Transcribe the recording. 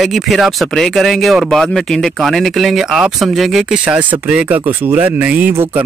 फिर आप स्प्रे करेंगे और बाद में टिंडे काने निकलेंगे, आप समझेंगे कि शायद स्प्रे का कसूर है, नहीं, वो।